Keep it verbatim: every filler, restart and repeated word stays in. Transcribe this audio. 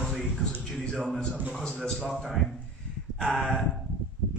Because of Judy's illness and because of this lockdown. Uh,